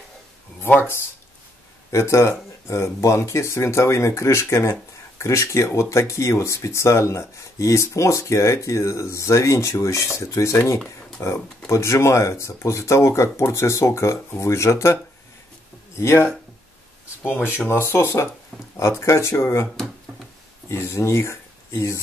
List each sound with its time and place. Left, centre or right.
0.7 s speech: left
17.2 s speech: left